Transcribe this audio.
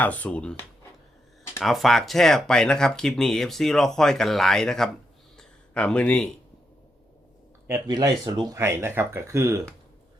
90เอาฝากแชร์ออกไปนะครับ คลิปนี้ FC รอคอยกันหลายนะครับ มื้อนี้ แอดวิไลสรุปให้นะครับก็คือ